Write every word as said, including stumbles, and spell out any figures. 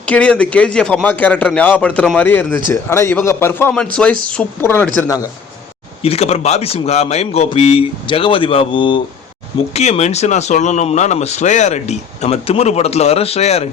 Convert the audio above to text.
அடிக்கடி அந்த கேஜிஎஃப் அம்மா கேரக்டர் ஞாபகப்படுத்துகிற மாதிரியே இருந்துச்சு. ஆனால் இவங்க பர்ஃபார்மன்ஸ் வைஸ் சூப்பராக நடிச்சிருந்தாங்க. இதுக்கப்புறம் பாபி சிம்ஹா, மைம் கோபி, ஜெகபதி பாபு. முக்கிய மென்ஷனாக சொல்லணும்னா நம்ம ஸ்ரேயா ரெட்டி, நம்ம திமிரு படத்தில் வர ஸ்ரேயா ரெட்டி.